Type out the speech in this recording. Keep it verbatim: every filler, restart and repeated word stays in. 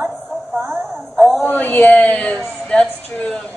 So fast. Oh, yes. That's true.